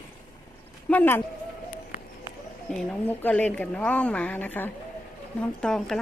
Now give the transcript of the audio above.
มันนั่น นี่น้องมุกก็เล่นกับน้องหมานะคะ น้องตองกำลัง